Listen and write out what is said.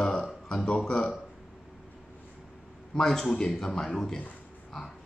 很多个卖出点跟买入点啊。